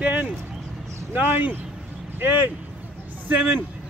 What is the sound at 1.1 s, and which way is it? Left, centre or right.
Speech, right.